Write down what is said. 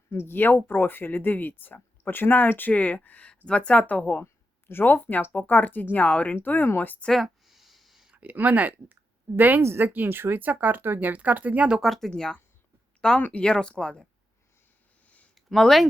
Є у профілі, дивіться. Починаючи з 20 жовтня по карті дня орієнтуємось, це в мене день закінчується картою дня. Від карти дня до карти дня. Там є розклади. Маленькі.